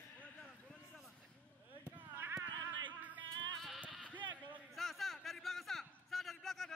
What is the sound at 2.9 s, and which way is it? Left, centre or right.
Music, right.